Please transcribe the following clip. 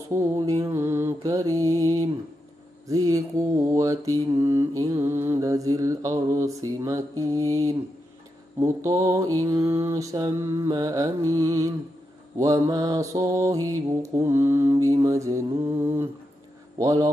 رسول كريم ذي قوة عند ذي العرش مكين مطاع ثم أمين وما صاحبكم بمجنون.